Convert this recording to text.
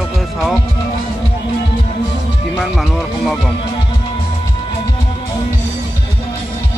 চাওক কিমান মানুহৰ সমাগম।